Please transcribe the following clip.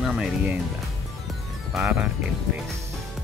Una merienda para el pez.